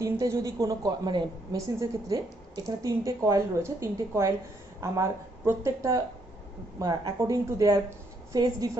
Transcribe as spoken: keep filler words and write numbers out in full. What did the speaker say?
তিনটে যদি কোনো মানে মেশিনসের ক্ষেত্রে এখানে তিনটে কয়েল রয়েছে, তিনটে কয়েল আমার প্রত্যেকটা according to their phase difference.